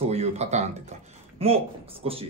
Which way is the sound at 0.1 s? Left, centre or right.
Centre.